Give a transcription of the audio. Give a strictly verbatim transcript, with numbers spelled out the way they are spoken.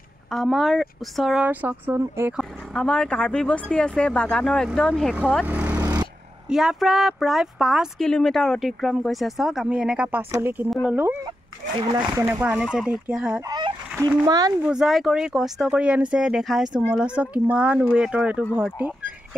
আমাৰ ওচৰৰ চাওকচোন, এইখন আমাৰ কাৰ্বি বস্তি আছে বাগানৰ একদম শেষত। ইয়াৰ পৰা প্ৰায় পাঁচ কিলোমিটাৰ অতিক্ৰম কৰিছে। চাওক, আমি এনেকুৱা পাচলি কিনি ল'লোঁ। এইবিলাক কেনেকুৱা আনিছে, ঢেকীয়া শাক কিমান বুজাই কৰি কষ্ট কৰি আনিছে দেখাইছোঁ। মই চাওক কিমান ৱেটৰ এইটো ভৰ্তি।